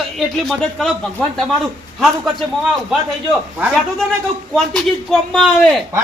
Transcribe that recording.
એટલી મદદ કરો, ભગવાન તમારું સારું કરશે. મામા, ઊભા થઈ જો. કહેતો તો ને કહું, કોંતીજી જ કોમમાં આવે.